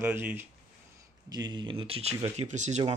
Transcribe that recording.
De nutritiva aqui, eu preciso de alguma